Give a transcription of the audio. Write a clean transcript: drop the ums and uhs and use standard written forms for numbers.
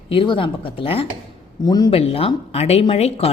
20ஆம் பக்கத்தில் முன்பெல்லாம் அடைமழை.